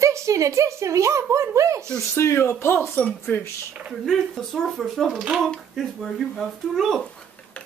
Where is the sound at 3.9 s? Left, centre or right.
Centre.